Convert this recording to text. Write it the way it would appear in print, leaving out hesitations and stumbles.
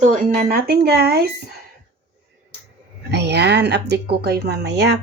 Lutuin na natin, guys. Ayan, update ko kayo mamaya.